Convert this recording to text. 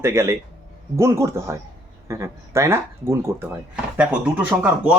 গেলে গুণ করতে হয়, তাই না? গুণ করতে হয়। দেখো, দুটো সংখ্যার গড়।